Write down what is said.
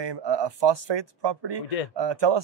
A phosphate property. We did. Tell us.